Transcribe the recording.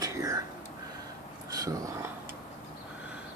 Here. So.